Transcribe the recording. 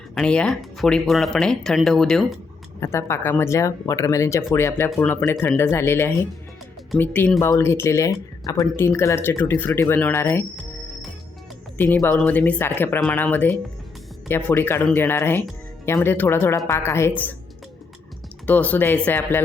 आणि या फोडी पूर्णपणे थंड होऊ देऊ. आता पाकामधल्या वॉटरमेलनच्या फोडी आपल्या पूर्णपणे थंड झालेल्या आहे. मी 3 बाउल घेतलेले आहे. आपण 3 कलरचे टुटी फ्रुटी बनवणार आहे. तिन्ही बाउलमध्ये मी सारख्या प्रमाणामध्ये या फोडी काढून घेणार आहे. यामध्ये थोडा थोडा पाक आहेच, तो असू द्यायचा आहे आपल्याला.